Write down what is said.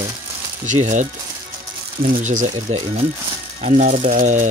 جهاد من الجزائر دائما. عندنا ربع.